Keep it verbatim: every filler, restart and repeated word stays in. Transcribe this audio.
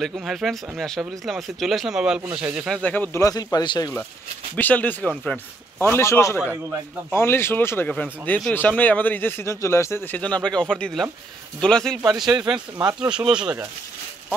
আলাইকুম। Hi friends, আমি আশরাফুল ইসলাম, আজকে চলে আসলাম আবার আলপনা শাড়ি। ফ্রেন্ডস দেখাবো দোলা সিল্ক পাড়ি শাড়িগুলো, বিশাল discount friends, only ষোলোশো টাকা, অনলি ষোলোশো টাকা ফ্রেন্ডস। যেহেতু সামনে আমাদের ঈদের সিজন চলে আসছে সেজন্য আপনাকে অফার দিয়ে দিলাম দোলা সিল্ক পাড়ি শাড়ি ফ্রেন্ডস মাত্র ষোলোশো টাকা।